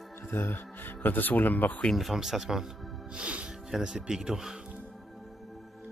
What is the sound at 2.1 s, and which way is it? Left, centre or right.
Speech, centre.